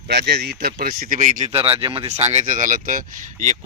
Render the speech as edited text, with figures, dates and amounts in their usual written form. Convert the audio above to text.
राज्यात इतर परिस्थिती बघितली तर राज्यामध्ये सांगायचं झालं तर.